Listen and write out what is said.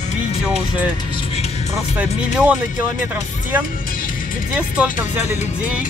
Видео уже просто миллионы километров стен. Где столько взяли людей?